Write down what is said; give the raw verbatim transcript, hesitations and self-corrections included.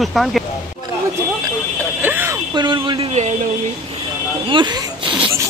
हिंदुस्तान के। पर बोली रेड हो गई।